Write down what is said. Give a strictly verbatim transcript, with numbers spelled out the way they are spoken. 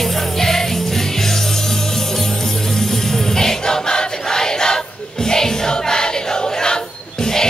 From getting to you. Ain't no mountain high enough, ain't no valley low enough.